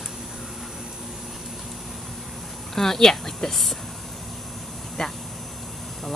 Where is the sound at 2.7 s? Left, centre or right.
Centre.